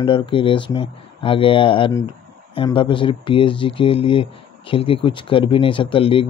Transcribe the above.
की रेस में आ गया। एंड एम्बापे सिर्फ पीएसजी के लिए खेल के कुछ कर भी नहीं सकता लीग।